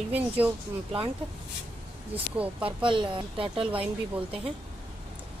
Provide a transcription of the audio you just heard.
जो प्लांट, जिसको purple turtle wine भी बोलते हैं।